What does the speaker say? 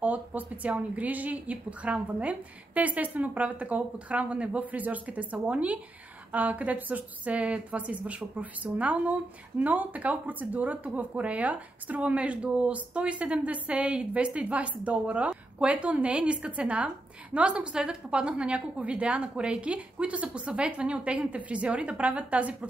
От по-специални грижи и подхранване. Те естествено правят такова подхранване в фризьорските салони, където също това се извършва професионално, но такава процедура тук в Корея струва между 170 и 220 долара, което не е ниска цена. Но аз напоследък попаднах на няколко видеа на корейки, които са посъветвани от техните фризьори да правят тази процедура.